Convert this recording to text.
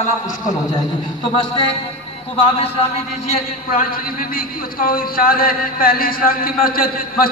मुश्किल हो जाएगी। तो मस्जिद कुबा में सलामी दीजिए। कुरान शरीफ में भी उसका इरशाद है, पहली इस्लाम की मस्जिद।